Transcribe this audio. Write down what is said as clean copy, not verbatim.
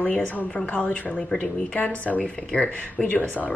Is home from college for Labor Day weekend, so we figured we'd do a